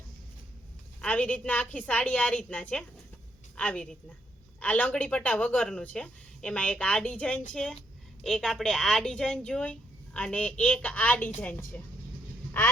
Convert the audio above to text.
આવી રીતના આખી સાડી આ રીતના છે. આવી રીતના આ લંગડી પટ્ટા વગરનું છે. એમાં એક આ ડિઝાઇન છે, એક આપણે આ ડિઝાઇન જોઈ અને એક આ ડિઝાઇન છે. આ.